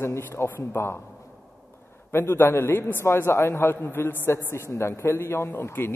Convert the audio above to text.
Nicht offenbar. Wenn du deine Lebensweise einhalten willst, setz dich in dein Kellion und geh